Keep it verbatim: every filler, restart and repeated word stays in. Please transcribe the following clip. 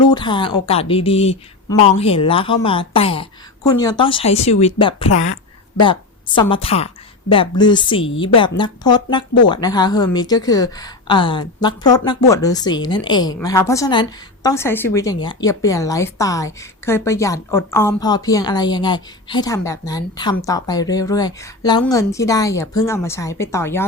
ลู่ทางโอกาสดีๆ มองเห็นแล้วเข้ามา แต่คุณยังต้องใช้ชีวิตแบบพระ แบบสมถะ แบบฤาษีแบบนักพรตนักบวชนะคะ Hermit ก็คืออนักพรตนักบวชฤาษีนั่นเองนะคะ เพราะฉะนั้นต้องใช้ชีวิตอย่างเงี้ยอย่าเปลี่ยนไลฟ์สไตล์เคยประหยัดอดออมพอเพียงอะไรยังไง ให้ทำแบบนั้นทำต่อไปเรื่อยๆ แล้วเงินที่ได้อย่าเพิ่งเอามาใช้ไปต่อยอด